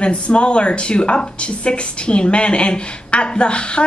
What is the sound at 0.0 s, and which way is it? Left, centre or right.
A woman's voice, left.